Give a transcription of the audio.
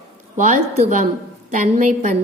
வாழ்த்துவம் தன்மை பண்பு.